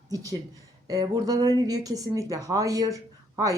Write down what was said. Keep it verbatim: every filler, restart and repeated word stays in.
için. E, burada da ne diyor? Kesinlikle hayır, hayır.